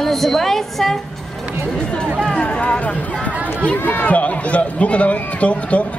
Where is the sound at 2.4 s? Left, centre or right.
Left.